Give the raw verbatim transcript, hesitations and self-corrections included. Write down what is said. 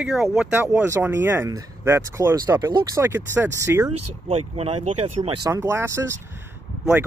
Figure out what that was on the end that's closed up. It looks like it said Sears, like when I look at it through my sunglasses, like.